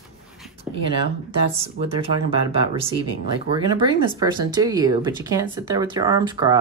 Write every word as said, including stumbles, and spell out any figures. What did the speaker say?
You know, that's what they're talking about, about receiving. Like, we're gonna bring this person to you, but you can't sit there with your arms crossed.